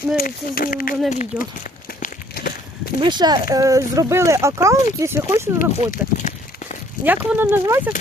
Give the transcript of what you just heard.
Ми це знімемо на відео. Ми ще зробили аккаунт, якщо хочете, заходьте. Як воно називається?